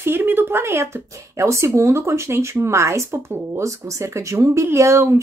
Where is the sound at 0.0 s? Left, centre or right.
Right.